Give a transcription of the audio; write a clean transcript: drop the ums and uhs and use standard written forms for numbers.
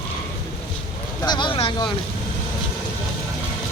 வாங்கண்ணே, அங்கே வாங்கண்ணே.